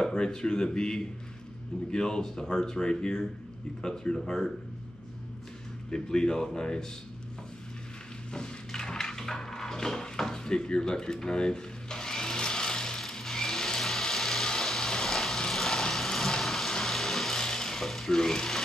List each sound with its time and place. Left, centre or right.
0.0 s speech: centre
5.9 s speech: centre
8.3 s a sound: centre